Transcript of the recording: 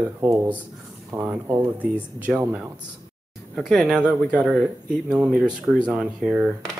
Holes on all of these gel mounts. Okay, now that we got our 8mm screws on here,